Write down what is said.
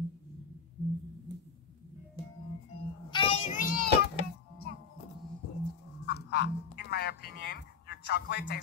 I really love my chocolate. In my opinion, your chocolate tastes.